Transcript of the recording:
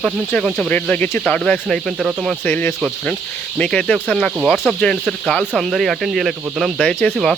నుంచే కొంచెం రేట్ తగ్గించి థర్డ్ వ్యాక్సిన్ అయిపోయిన తర్వాత మనం సేల్ చేసుకోవచ్చు ఫ్రెండ్స్. మీకైతే ఒకసారి నాకు వాట్సాప్ చేయండి సార్. కాల్స్ అందరి అటెండ్ చేయలేకపోతున్నాం, దయచేసి.